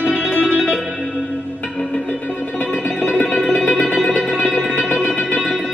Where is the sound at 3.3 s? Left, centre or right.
Left.